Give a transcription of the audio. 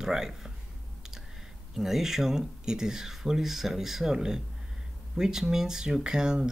Drive. In addition, it is fully serviceable, which means you can